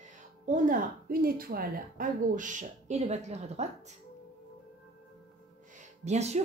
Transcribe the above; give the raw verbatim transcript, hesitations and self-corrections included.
On a une étoile à gauche et le bateleur à droite. Bien sûr,